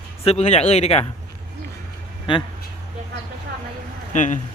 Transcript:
ซื้อปืนขยะเอ้ยดีกว่า ฮะ เดี๋ยวคันก็ชอบนะยี่ห้อ เออ